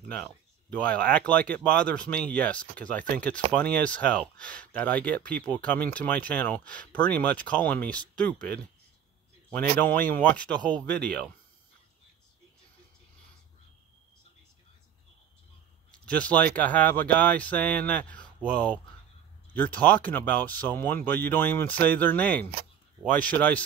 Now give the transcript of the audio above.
No. Do I act like it bothers me? Yes, because I think it's funny as hell that I get people coming to my channel pretty much calling me stupid when they don't even watch the whole video. Just like I have a guy saying that, well, you're talking about someone, but you don't even say their name. Why should I